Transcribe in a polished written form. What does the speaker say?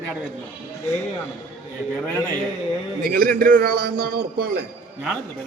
വരില്ല. ആണ്. പെരേര. നിങ്ങൾ രണ്ടിലും ഒരാളാണെന്നാണ് ഉറപ്പാണല്ലേ? ഞാനല്ല.